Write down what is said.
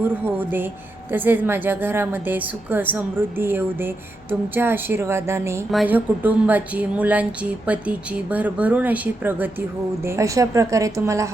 होऊ दे. तसेच माझ्या घरामध्ये सुख समृद्धी येऊ दे. तुमच्या आशीर्वादाने माझ्या कुटुंबाची, मुलांची, पतीची भरभरून अशी प्रगती होऊ दे. अशा प्रकारे तुम्हाला.